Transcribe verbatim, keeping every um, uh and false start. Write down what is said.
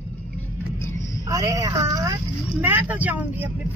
अरे यार, मैं तो जाऊंगी अपने।